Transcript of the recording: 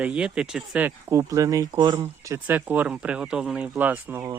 Даєте, чи це куплений корм, чи це корм, приготовлений власного.